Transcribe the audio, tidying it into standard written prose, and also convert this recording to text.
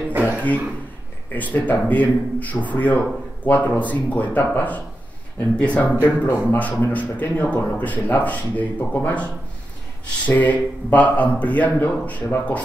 Y aquí este también sufrió 4 o 5 etapas. Empieza un templo más o menos pequeño, con lo que es el ábside y poco más, se va ampliando, se va